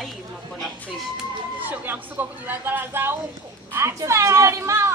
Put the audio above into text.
Hii unakuwa na pressure. Shoga yangu siko kujilazalaza huko. Acha limao.